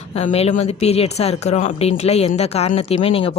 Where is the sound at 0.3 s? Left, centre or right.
Left.